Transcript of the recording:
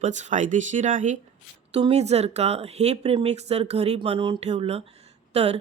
खूपच फायदेशीर आहे. तुम्ही जर का हे प्रेमिक्स जर घरी बनवून ठेवलं तर.